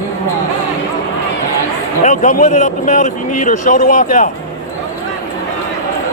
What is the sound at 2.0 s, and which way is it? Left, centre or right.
Speech, left.